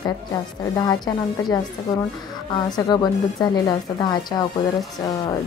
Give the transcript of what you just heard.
जास्त 10च्या नंतर जास्त करून सगळं बंदच झालेलं असतं. 10च्या अगोदरच.